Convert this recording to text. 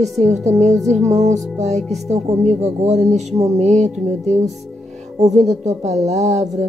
Senhor, também os irmãos, Pai, que estão comigo agora neste momento, meu Deus, ouvindo a Tua palavra.